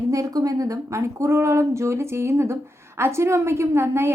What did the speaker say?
എഴുന്നേൽക്കുമെന്നതും മണിക്കൂറുകളോളം ജോലി ചെയ്യുന്നതും അച്ഛനും അമ്മയ്ക്കും നന്നായി.